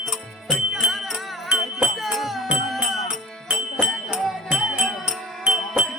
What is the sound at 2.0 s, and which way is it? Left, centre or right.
Music, centre.